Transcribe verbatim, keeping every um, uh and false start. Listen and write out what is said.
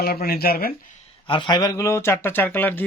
Colour আপনি নিতে পারবেন। আর ফাইবারগুলো চারটা চার কালার দিয়ে।